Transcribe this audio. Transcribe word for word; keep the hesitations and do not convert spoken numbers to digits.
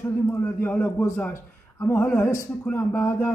شدیم، حالا دیگه حالا گذشت. اما حالا حس می‌کنم بعد.